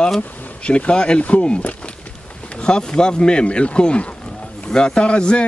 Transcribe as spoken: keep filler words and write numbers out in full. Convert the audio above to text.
שנקרא אלקום, כ' ו' מ', אלקום. והאתר הזה